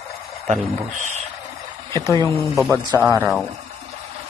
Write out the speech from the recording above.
Talbos. Ito yung babad sa araw.